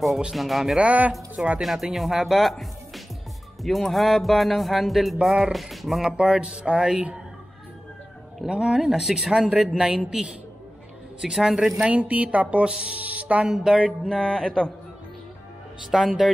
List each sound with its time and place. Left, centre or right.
0.3 s music: centre
0.7 s speech: right
1.6 s music: centre
3.6 s music: centre
6.0 s speech: centre
8.5 s speech: centre
11.1 s speech: centre
11.8 s speech: right
13.5 s speech: centre
14.0 s speech: centre
15.9 s music: centre